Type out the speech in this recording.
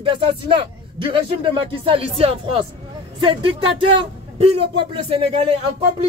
D'assassinat du régime de Macky Sall ici en France. Ces dictateurs pillent le peuple sénégalais en complicité.